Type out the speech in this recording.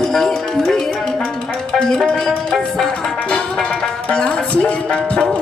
Yên huyện Yên Ninh xã La Xuyên.